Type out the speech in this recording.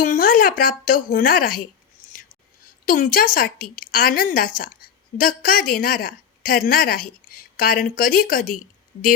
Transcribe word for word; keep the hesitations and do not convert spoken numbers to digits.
तुम्हाला प्राप्त होणार आहे. तुमच्यासाठी आनंदाचा धक्का देणारा ठरणार आहे. कारण कधी कधी.